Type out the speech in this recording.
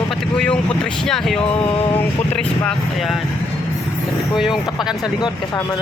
Pati po yung putris niya, yung putris back, ayan. Pati po yung tapakan sa likod kasama na.